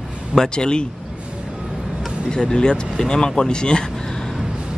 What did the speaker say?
Baccelli. Bisa dilihat seperti ini emang kondisinya.